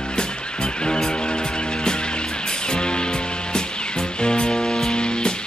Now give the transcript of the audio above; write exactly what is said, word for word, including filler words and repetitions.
(no speech)